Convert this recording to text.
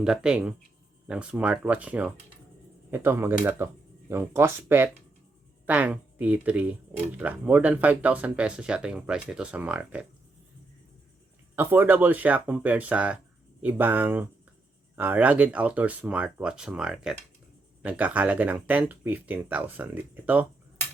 Dating ng smartwatch nyo. Ito, maganda to. Yung Kospet Tank T3 Ultra. More than 5,000 pesos yata yung price nito sa market. Affordable siya compared sa ibang rugged outdoor smartwatch sa market. Nagkakahalaga ng 10 to 15,000. Ito,